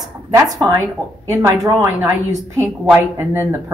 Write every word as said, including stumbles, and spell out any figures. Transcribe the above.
That's fine. In my drawing, I used pink, white, and then the purple.